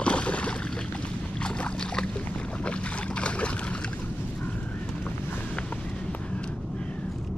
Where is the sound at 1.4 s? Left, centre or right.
Left.